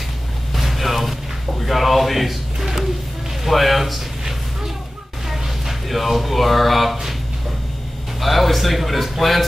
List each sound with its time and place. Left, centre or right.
0.6 s music: centre
1.6 s speech: centre
3.4 s speech: centre
5.3 s a sound: centre
8.2 s speech: centre